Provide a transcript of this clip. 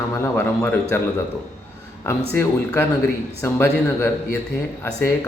आम्हाला वारंवार विचारला जातो. आमचे उल्कानगरी संभाजीनगर येथे असे एक.